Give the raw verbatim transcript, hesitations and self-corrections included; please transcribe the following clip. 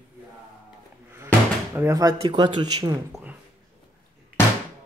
Abbiamo fatti quattro cinque.